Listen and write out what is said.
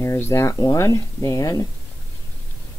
There's that one. Then.